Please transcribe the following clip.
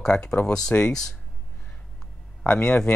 Colocar aqui para vocês a minha venda.